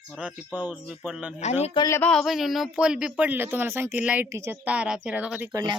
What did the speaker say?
रात्री पाऊस बी पडला आणि इकडल्या भावा बहिणीनं पोल बी पडलं, तुम्हाला सांगते, लाईटीच्या तारा फिरा बघा तिकडल्या.